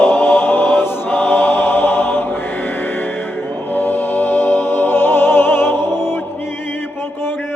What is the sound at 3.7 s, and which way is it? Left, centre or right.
Music, left.